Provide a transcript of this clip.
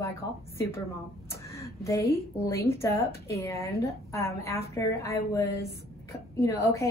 I call Supermom. They linked up, and after I was, you know, okay.